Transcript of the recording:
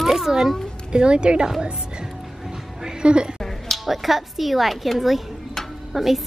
This one is only $3. What cups do you like, Kinslee? Let me